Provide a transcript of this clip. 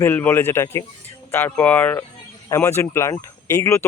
বলে যেটাকে, তারপর অ্যামাজন প্লান্ট, এইগুলো।